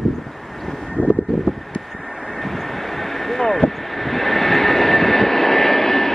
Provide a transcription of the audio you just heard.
Go.